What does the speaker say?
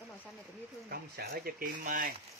Cái màu xanh này cũng dễ thương. Công sở cho Kim Mai.